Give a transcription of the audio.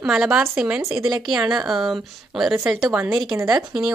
Malabar cements ഇതിലൊക്കെയാണ് result വന്നിരിക്കുന്നത്. ഇനി